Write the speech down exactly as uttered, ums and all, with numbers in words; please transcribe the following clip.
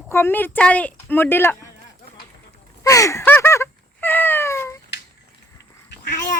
కొమ్మిర్చాది ముడ్డిలో.